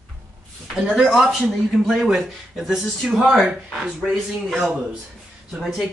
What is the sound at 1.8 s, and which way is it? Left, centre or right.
Speech, centre.